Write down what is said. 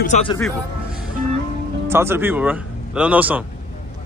Talk to the people. Talk to the people, bro. Let them know something.